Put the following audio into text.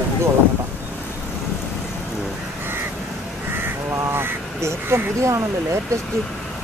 ഇത് കൊള്ളാം കേട്ടോ. കൊള്ളാം. ഇത് ഏറ്റവും പുതിയതാണല്ലോ, ലേറ്റസ്റ്റ്.